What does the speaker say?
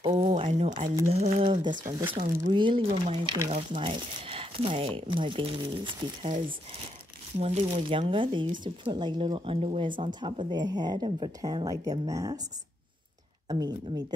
Oh, I know. I love this one. This one really reminds me of my babies because when they were younger, they used to put like little underwears on top of their head and pretend like they're masks. I mean,